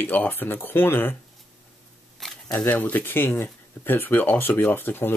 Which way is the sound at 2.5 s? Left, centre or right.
Left.